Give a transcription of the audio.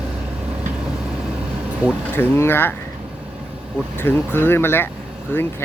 ขุดถึงละ ขุดถึงพื้นมาแล้ว พื้นแ